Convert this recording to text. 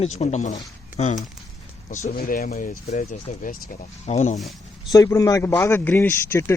ఇచ్చుకుంటాం మనం. పప్పు మీద ఏమి స్ప్రే చేస్తే వేస్ట్ కదా. అవునవును. సో ఇప్పుడు మనకి బాగా గ్రీనిష్ చెట్టు.